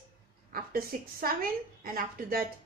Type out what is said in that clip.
After 6, 7, and after that